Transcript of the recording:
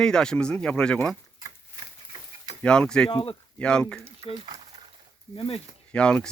Neydi aşımızın yapılacak olan? Yağlık zeytin. Yağlık. Yağlık. Şey, memecik. Yağlık.